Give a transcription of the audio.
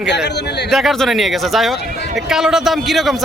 দেখার জন্য নিয়ে গেছে। যাই হোক, এই কালোটার দাম কিরকম?